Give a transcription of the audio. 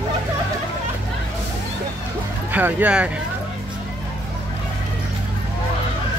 Yeah.